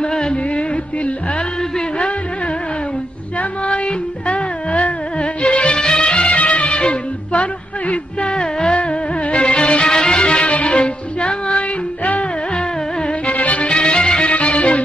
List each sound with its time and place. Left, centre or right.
0.0 s a sound: left
3.3 s music: left
12.0 s music: left
13.3 s music: left